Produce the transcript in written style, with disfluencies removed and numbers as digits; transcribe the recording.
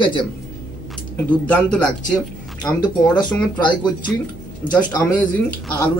আছে, দুর্দান্ত লাগছে। আমি তো পরোটার সঙ্গে ট্রাই করছি, জাস্ট আমেজিং। আলু।